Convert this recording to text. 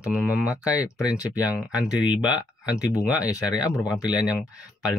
Teman memakai prinsip yang anti riba, anti bunga, ya syariah merupakan pilihan yang paling